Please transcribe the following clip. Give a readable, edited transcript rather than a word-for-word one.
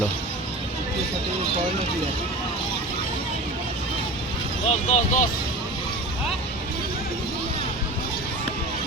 10 10 10।